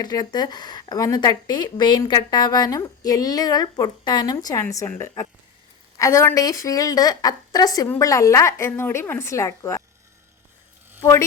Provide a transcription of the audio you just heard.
ശരീരത്ത് വന്ന് തട്ടി വെയിൻ കട്ടാവാനും എല്ലുകൾ പൊട്ടാനും ചാൻസ് ഉണ്ട്. അതുകൊണ്ട് ഈ ഫീൽഡ് അത്ര സിമ്പിളല്ല എന്നുകൂടി മനസ്സിലാക്കുക. പൊടി.